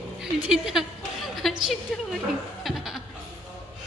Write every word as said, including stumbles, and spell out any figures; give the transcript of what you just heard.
Tita, what you doing?